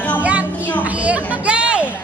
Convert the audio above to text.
ย่างกินเย้